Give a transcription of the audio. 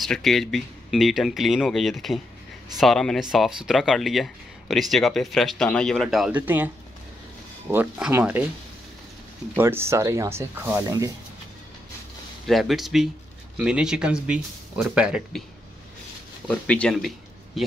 Cage भी neat and clean हो गई। ये देखें सारा मैंने साफ़ सुथरा कर लिया है और इस जगह पे फ्रेश दाना ये वाला डाल देते हैं और हमारे बर्ड्स सारे यहाँ से खा लेंगे, रैबिट्स भी, मिनी चिकन्स भी और पैरट भी और पिजन भी। ये।